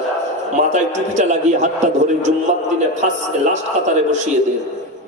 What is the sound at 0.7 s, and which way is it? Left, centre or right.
A man's voice, right.